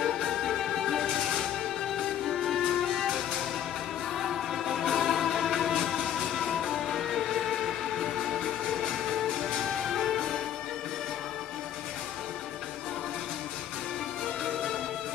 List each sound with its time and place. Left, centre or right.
0.0 s music: centre
1.0 s music: centre
14.4 s music: centre